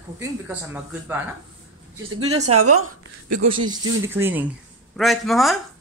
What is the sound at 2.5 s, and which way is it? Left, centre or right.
Speech, right.